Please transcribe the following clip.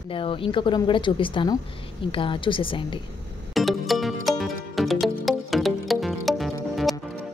And ఇంకొక room కూడా చూపిస్తాను, ఇంకా చూసేసేయండి.